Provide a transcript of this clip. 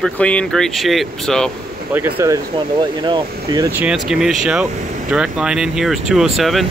Super clean, great shape. So like I said, I just wanted to let you know, if you get a chance, give me a shout. Direct line in here is 207.